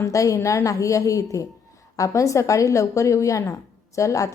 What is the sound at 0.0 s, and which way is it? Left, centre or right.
A woman's voice, left.